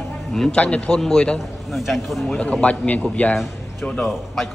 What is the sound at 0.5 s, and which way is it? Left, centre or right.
Speech, left.